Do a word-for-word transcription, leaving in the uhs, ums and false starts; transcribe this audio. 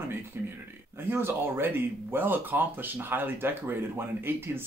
Community. Now, he was already well accomplished and highly decorated when in eighteen